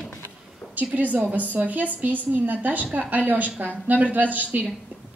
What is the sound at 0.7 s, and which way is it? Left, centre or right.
A woman's voice, right.